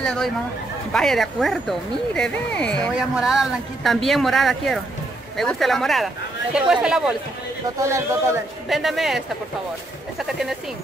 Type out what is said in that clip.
Le doy, mamá. Vaya, de acuerdo, mire, ve. Cebolla morada, blanquita. También morada quiero. Me gusta la morada. ¿Qué cuesta la bolsa? $2, $2. Véndame esta, por favor. Esta que tiene 5.